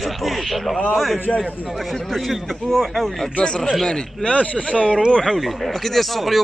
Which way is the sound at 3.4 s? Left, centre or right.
Left.